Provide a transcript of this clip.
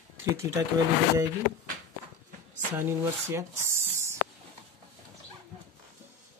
3 theta की value हो जाएगी sine inverse x.